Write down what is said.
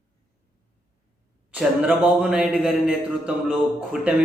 చంద్రబాబు నాయుడు గారి నేతృత్వంలో కూటమి.